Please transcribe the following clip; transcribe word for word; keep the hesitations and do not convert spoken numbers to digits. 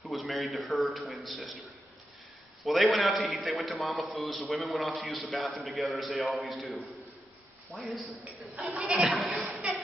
who was married to her twin sister. Well, they went out to eat. They went to Mama Fu's. The women went off to use the bathroom together, as they always do. Why is that?